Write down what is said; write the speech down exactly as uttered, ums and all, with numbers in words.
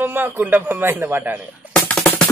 കുണ്ടമ്മ എന്ന പാട്ടാണ്.